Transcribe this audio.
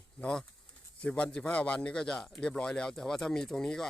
เนาะ10 วัน15 วันนี้ก็จะเรียบร้อยแล้ว แต่ว่าถ้ามีตรงนี้ก็